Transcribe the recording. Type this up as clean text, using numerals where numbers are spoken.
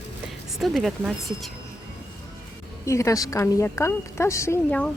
119. Іграшка м'яка пташеня.